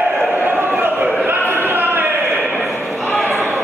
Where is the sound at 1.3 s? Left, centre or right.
Right.